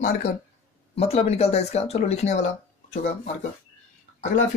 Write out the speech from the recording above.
Marker मतलब निकलता है इसका, चलो लिखने वाला कुछ होगा मार्कर। अगला।